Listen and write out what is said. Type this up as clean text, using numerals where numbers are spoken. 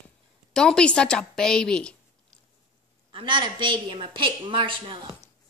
Don't be such a baby. I'm not a baby, I'm a pink marshmallow.